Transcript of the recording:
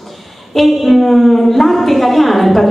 E l'arte italiana, il